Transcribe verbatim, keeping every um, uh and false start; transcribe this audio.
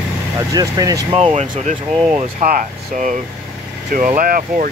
I just finished mowing, so this oil is hot. So to allow for